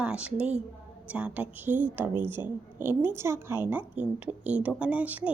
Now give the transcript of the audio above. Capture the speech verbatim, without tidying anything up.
আসলেই চাটা খেয়েই তবেই যাই। এমনি চা খাই না, কিন্তু এই দোকানে আসলে।